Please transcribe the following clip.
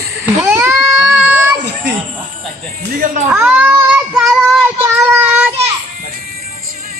Legal. চলো চলো।